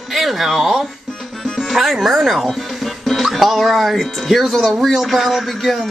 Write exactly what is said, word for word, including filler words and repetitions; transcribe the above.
Hello. I'm Murno. Alright, here's where the real battle begins.